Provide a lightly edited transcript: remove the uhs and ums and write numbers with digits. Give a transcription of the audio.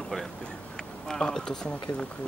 これやってる。あ、その継続。